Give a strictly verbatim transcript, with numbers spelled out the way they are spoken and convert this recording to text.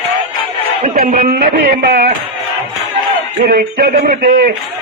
చంద్రన్న భీమా నిరుద్యోగ మృతి.